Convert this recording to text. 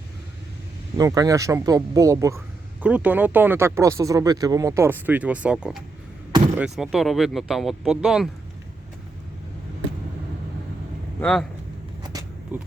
Ну, звісно, то було б круто, але то не так просто зробити, бо мотор стоїть високо. Тобто мотору видно там от поддон. Да. Тут.